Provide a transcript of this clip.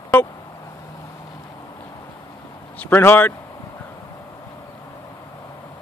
Go. Sprint hard.